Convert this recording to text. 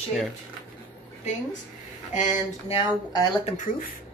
Shaped things, and now I let them proof.